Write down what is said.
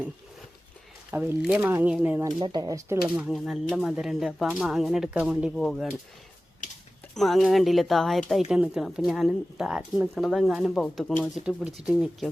ആ വലിയ മാങ്ങയാണ്, നല്ല ടേസ്റ്റുള്ള മാങ്ങ, നല്ല മധുരമുണ്ട്. അപ്പോൾ ആ മാങ്ങനെ എടുക്കാൻ വേണ്ടി പോവുകയാണ്. മാങ്ങ കണ്ടില്ലേ, താഴത്തായിട്ടാണ് നിൽക്കണം. അപ്പം ഞാൻ താഴത്ത് നിൽക്കണത് എങ്ങാനും പൗത്തുക്കണോ വെച്ചിട്ട് പിടിച്ചിട്ട് ഞെക്കി.